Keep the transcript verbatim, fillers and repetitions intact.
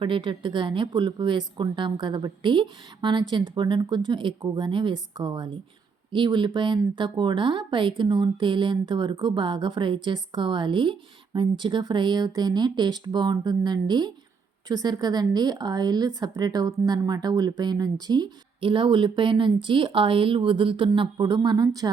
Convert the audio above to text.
సరిపడేటట్టుగానే పులుపు వేసుకుంటాం కాబట్టి మనం చింతపండుని కొంచెం ఎక్కువగానే వేసుకోవాలి. ఈ ఉల్లిపాయ అంతా కూడా పైకి నూనె తేలేంత వరకు బాగా ఫ్రై చేసుకోవాలి. మంచిగా ఫ్రై అవుతేనే టేస్ట్ బాగుంటుందండి. చూసారు కదండి, ఆయిల్ సపరేట్ అవుతుందన్నమాట ఉల్లిపాయ నుంచి. ఇలా ఉల్లిపాయ నుంచి ఆయిల్ వదులుతున్నప్పుడు మనం.